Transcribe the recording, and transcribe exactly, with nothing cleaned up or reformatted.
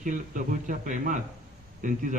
देखील प्रभूच्या प्रेमात त्यांची.